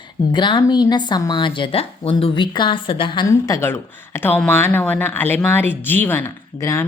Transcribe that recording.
ಗ್ರಾಮೀಣ ಸಮಾಜದ ಒಂದು ವಿಕಾಸದ ಹಂತಗಳು ಅಥವಾ ಮಾನವನ ಅಲೆಮಾರಿ ಜೀವನ. ಗ್ರಾಮೀಣ.